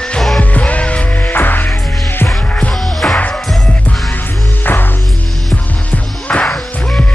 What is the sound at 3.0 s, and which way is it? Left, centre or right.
Music, left.